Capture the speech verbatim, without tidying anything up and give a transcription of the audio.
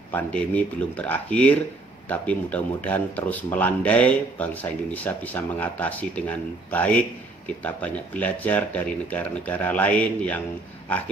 Pandemi belum berakhir, tapi mudah-mudahan terus melandai, bangsa Indonesia bisa mengatasi dengan baik. Kita banyak belajar dari negara-negara lain yang akhirnya.